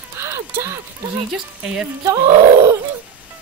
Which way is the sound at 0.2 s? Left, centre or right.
Right.